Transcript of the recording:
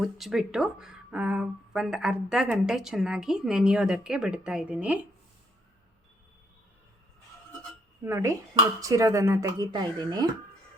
ಮುಚ್ಚಿಬಿಟ್ಟು ಒಂದು ಅರ್ಧ ಗಂಟೆ ಚೆನ್ನಾಗಿ ನೆನೆಯೋದಕ್ಕೆ ಬಿಡ್ತಾಯಿದ್ದೀನಿ. ನೋಡಿ, ಮುಚ್ಚಿರೋದನ್ನು ತೆಗಿತಾ ಇದ್ದೀನಿ.